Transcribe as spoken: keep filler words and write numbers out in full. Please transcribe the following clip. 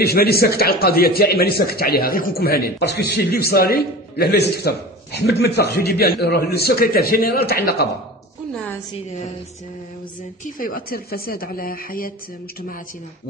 ماني ساكت على القضية تاعي، ماني ساكت عليها، غير كونكم هانيين، parce que الشيء اللي وصالي لا ما يزيد أكثر. أحمد مدفق، je dis bien، le secrétaire général تاع النقابة. قلنا سيد وزان، كيف يؤثر الفساد على حياة مجتمعاتنا؟